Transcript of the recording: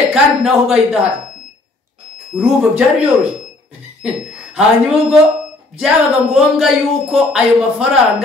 Kandi naho ngaho idahari, urumva byari byoroshye. Hanyuma ubwo byabaga ngombwa yuko ayo mafaranga.